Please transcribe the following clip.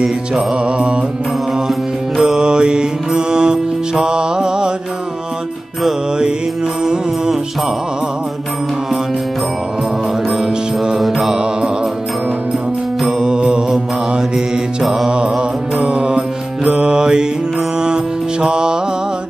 চরণ লইন শরণ, লইন শরণ, পরশ রতন তোমারি চরণ লইন শরণ।